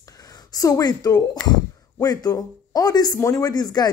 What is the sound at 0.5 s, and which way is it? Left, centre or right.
Speech, left.